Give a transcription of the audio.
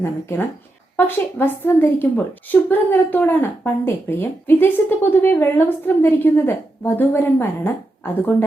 നമിക്കണം. പക്ഷെ വസ്ത്രം ധരിക്കുമ്പോൾ ശുഭ്രനിറത്തോടാണ് പണ്ടേ പ്രിയം. വിദേശത്ത് പൊതുവെ വെള്ളവസ്ത്രം ധരിക്കുന്നത് വധൂവരന്മാരാണ്. അതുകൊണ്ട്.